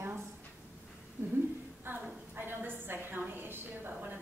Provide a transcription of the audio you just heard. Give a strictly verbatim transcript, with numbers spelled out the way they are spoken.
Else? Mm-hmm. Um, I know this is a county issue, but one of